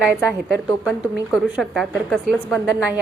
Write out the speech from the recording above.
करायचा आहे तर तो पण तुम्ही करू शकता, तर कसलंच बंधन नाही.